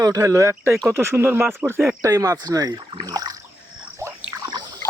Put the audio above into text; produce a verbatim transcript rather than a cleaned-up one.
উঠাইলো, একটাই কত সুন্দর মাছ পড়ছে, একটাই মাছ নাই।